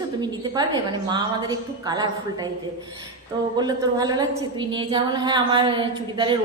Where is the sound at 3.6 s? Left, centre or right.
Centre.